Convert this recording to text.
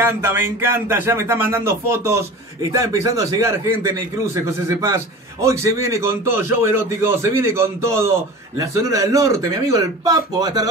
Encanta, me encanta, ya me están mandando fotos. Está empezando a llegar gente en el cruce José C. Paz. Hoy se viene con todo, show erótico, se viene con todo. La Sonora del Norte, mi amigo el Papo va a estar.